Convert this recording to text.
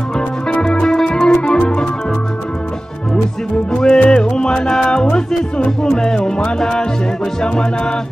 Usibubue umwana, usisukume umwana, shengwe sha mwana.